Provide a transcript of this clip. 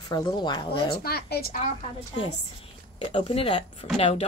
For a little while, though. It's our habitat. Yes. Open it up. No, don't.